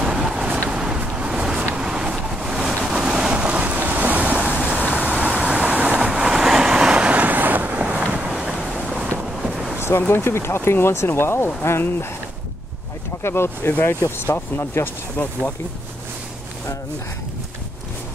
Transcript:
So I'm going to be talking once in a while, and I talk about a variety of stuff, not just about walking. And